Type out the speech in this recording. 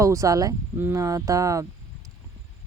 पाऊस आलाय. आता.